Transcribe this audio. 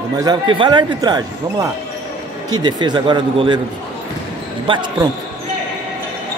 Mas é o que vale a arbitragem. Vamos lá. Que defesa agora do goleiro. Bate pronto.